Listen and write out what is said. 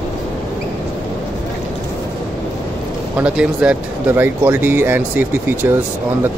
Honda claims that the ride quality and safety features on the